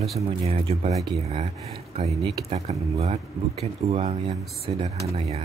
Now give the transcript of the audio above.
Halo semuanya, jumpa lagi ya. Kali ini kita akan membuat buket uang yang sederhana ya.